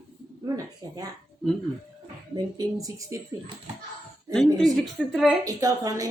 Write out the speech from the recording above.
Muna siya kaya. 1963. 1963. Ikaw ka.